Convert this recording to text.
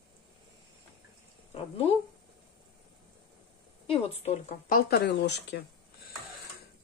Одну. И вот столько. 1,5 ложки.